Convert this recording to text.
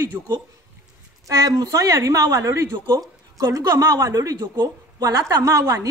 Ìjòkó, Sanyẹ̀rí máa wà lórí ìjòkó, Gọ̀lúgọ̀ máa wà lórí ìjòkó, Wàlátà máa wà ní.